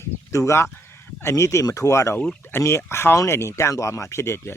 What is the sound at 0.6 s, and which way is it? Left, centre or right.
Speech, left.